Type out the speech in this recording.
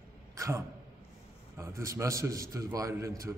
Come. This message is divided into